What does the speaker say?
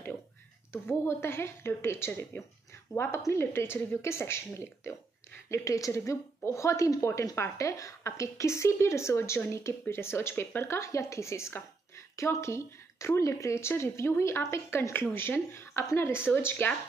रहे हो, तो वो होता है लिटरेचर रिव्यू। वो आप अपनी लिटरेचर रिव्यू के सेक्शन में लिखते हो। लिटरेचर रिव्यू बहुत ही इंपॉर्टेंट पार्ट है आपके किसी भी रिसर्च जर्नी के रिसर्च पेपर का या थीसिस का, क्योंकि through literature review ही आप एक कंक्लूजन, अपना रिसर्च गैप।